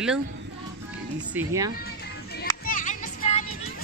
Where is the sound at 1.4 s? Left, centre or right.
Centre.